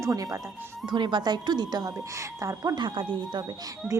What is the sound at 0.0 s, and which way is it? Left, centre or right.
Speech, right.